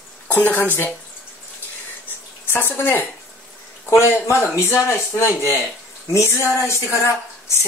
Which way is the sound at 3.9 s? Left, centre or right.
Left.